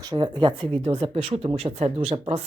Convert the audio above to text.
Що я це відео запишу, тому що це дуже.